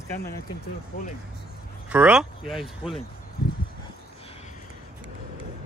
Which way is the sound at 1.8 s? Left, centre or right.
Centre.